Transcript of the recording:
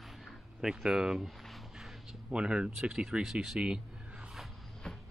I think the 163cc.